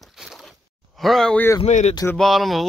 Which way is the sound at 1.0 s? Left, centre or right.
Centre.